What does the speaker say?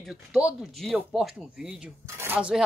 Todo dia eu posto um vídeo. Às vezes.